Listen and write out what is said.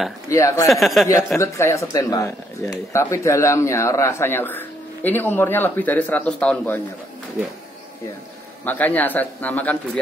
Iya, dia bulat kayak setin, Pak. Ya. Tapi dalamnya rasanya ini umurnya lebih dari 100 tahun pohonnya, Pak. Ya. Ya. Makanya saya namakan durian.